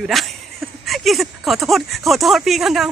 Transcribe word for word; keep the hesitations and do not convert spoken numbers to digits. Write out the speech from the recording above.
อยู่ได้ ขอโทษขอโทษพี่ข้างๆ